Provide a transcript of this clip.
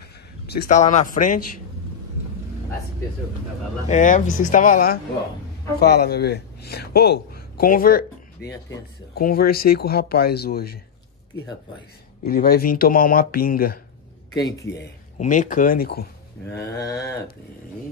Você está lá na frente. Ah, você pensou que eu estava lá? É, você estava lá. Bom. Fala, meu bebê. Ô, Bem atenção. Conversei com o rapaz hoje. Que rapaz? Ele vai vir tomar uma pinga. Quem que é? O mecânico. Ah, bem.